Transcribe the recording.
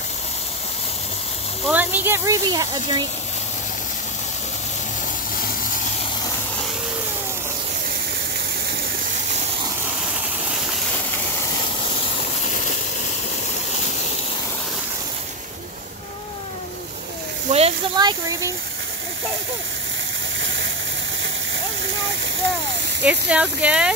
Well, let me get Ruby a drink. What is it like, Ruby? It smells good. It smells good?